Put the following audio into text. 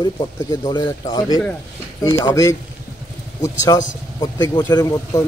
প্রত্যেকের দলের একটা আবেগ, এই আবেগ উচ্ছ্বাস প্রত্যেক বছরের মতন।